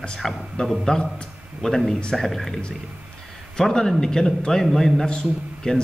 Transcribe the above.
اسحبه ده بالضغط وده اني ساحب الحاجة اللي زي كده. فرضا ان كان ال timeline نفسه كان.